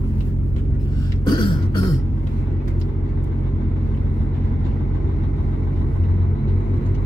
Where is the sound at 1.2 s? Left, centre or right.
Centre.